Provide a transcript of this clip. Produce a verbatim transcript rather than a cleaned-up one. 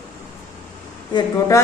ये टोटल।